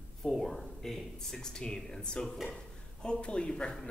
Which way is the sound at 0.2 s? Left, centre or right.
Centre.